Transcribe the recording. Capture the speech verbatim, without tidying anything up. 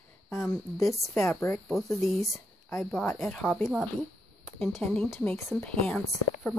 Um, this fabric, both of these, I bought at Hobby Lobby, intending to make some pants for my